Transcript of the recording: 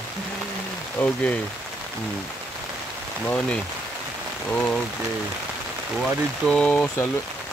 Okay. Mao ni. Okay. Kuha dito sa.